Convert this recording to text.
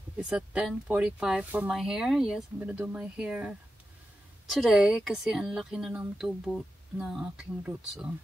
It's at 10:45 for my hair. Yes, I'm gonna do my hair today kasi ang laki na ng tubo ng aking roots. Oh.